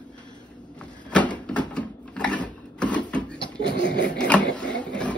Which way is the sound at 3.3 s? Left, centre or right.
Centre.